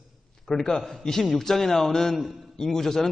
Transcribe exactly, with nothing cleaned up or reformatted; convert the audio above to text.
그러니까 이십육 장에 나오는 인구조사는.